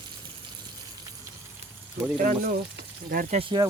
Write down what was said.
मित्रांनो, घरच्या शिवाय.